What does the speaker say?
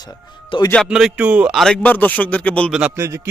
তো ওই যে আপনারা একটু আরেকবার দর্শকদেরকে বলবেন আপনি যে কি।